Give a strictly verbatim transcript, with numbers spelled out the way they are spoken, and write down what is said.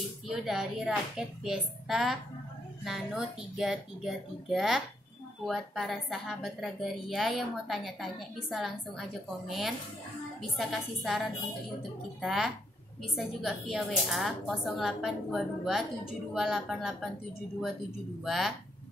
Review dari raket Fiesta Nano tiga tiga tiga. Buat para sahabat Ragaria yang mau tanya-tanya bisa langsung aja komen, bisa kasih saran untuk YouTube kita, bisa juga via W A nol delapan dua dua tujuh dua delapan delapan tujuh dua tujuh dua.